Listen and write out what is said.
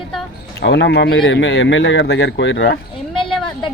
అవునమ్మా, మీరు ఎమ్మెల్యే గారి దగ్గరికి పోయిర్రా? ఎమ్మెల్యే.